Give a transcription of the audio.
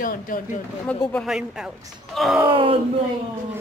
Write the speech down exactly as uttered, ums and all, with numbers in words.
Don't, don't, don't, don't. I'm gonna go behind Alex. Oh no.